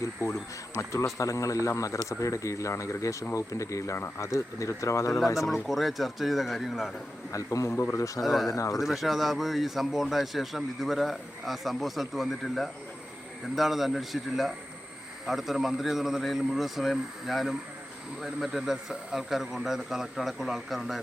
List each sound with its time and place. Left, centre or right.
0.2 s speech: left
5.6 s a man's voice: centre
7.3 s speech: left
8.2 s a man's voice: centre
8.4 s speech: left
8.7 s a man's voice: centre